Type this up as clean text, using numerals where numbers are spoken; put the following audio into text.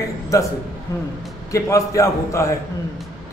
10 के पास त्याग होता है।